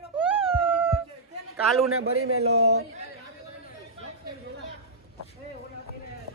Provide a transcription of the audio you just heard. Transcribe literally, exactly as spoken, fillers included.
કાલુ ને ભરી મેલો.